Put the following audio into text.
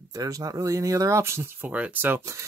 there's not really any other options for it. So